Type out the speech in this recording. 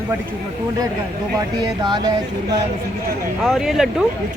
बाटी चूरमा 200 का है। दो बाटी है, दाल है, चूरमा है, लहसुन की चटनी है। और ये लड्डू? ये।